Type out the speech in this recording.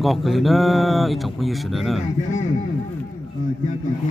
Nkauj kawg li na ib tsoom phooj ywg sawv daws na.